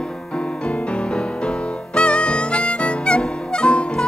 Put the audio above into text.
(no speech)